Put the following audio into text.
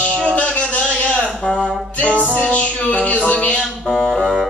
Тогда я тысячу измен.